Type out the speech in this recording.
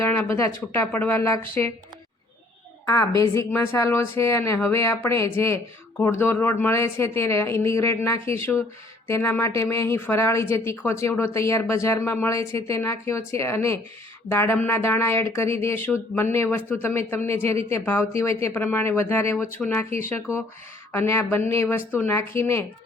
દાણા બધા છૂટા પડવા લાગશે. આ બેઝિક મસાલો છે અને હવે આપણે જે ઘોડદોડ રોડ મળે છે તે ઇન્ગ્રેડિયન્ટ નાખીશું. તેના માટે મેં અહીં ફરાળી જે તીખો ચેવડો તૈયાર બજારમાં મળે છે તે નાખ્યો છે અને દાડમના દાણા એડ કરી દઈશું. બંને વસ્તુ તમે તમને જે રીતે ભાવતી હોય તે પ્રમાણે વધારે ઓછું નાખી શકો અને આ બંને વસ્તુ નાખીને.